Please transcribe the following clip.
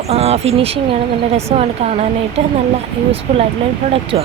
Finishing ആണ്, നല്ല രസമാണ് കാണാനായിട്ട്, നല്ല യൂസ്ഫുൾ ആയിട്ടുള്ളൊരു പ്രൊഡക്റ്റുമാണ്.